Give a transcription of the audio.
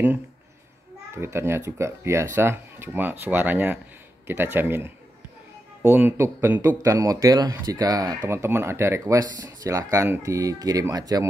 Tweeternya juga biasa, cuma suaranya kita jamin. Untuk bentuk dan model, jika teman-teman ada request silahkan dikirim aja.